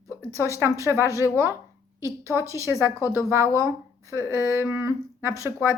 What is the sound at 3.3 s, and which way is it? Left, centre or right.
Speech, right.